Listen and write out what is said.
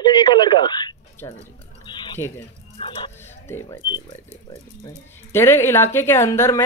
जी का लड़का। चलो जी, ठीक है। दे भाई, दे भाई, दे भाई, दे भाई। तेरे इलाके के अंदर में।